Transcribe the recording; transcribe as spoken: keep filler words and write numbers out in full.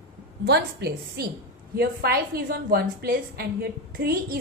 Ones place. See, here five is on ones place and here three is.